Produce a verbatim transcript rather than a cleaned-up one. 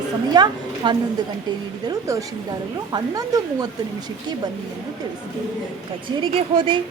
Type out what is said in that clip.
ಸಮಯ ಹನ್ನೊಂದು ಗಂಟೆ ನೀಡಿದರು. ತಹಶೀಲ್ದಾರ್ ಅವರು ಹನ್ನೊಂದು ಮೂವತ್ತು ನಿಮಿಷಕ್ಕೆ ಬನ್ನಿ ಎಂದು ತಿಳಿಸಿದರು. ಕಚೇರಿಗೆ ಹೋದೆ.